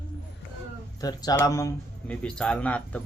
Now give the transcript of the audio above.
तर चला मग, मी बी चालना आता.